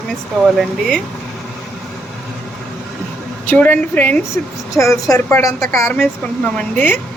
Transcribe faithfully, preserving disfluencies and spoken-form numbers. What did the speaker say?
వేసుకోవాలండి. చూడండి ఫ్రెండ్స్, సరిపడంత కారం వేసుకుంటున్నామండి.